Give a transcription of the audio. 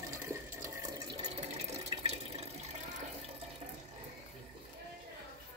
(no speech)